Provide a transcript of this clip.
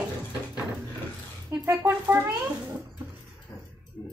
You pick one for me?